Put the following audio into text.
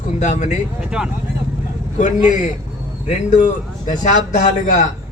కుందామని కొన్ని 2 దశాబ్దాలుగా.